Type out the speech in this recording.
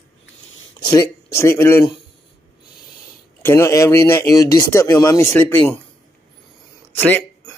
Sleep, sleep alone. Cannot every night you disturb your mommy sleeping. Sleep.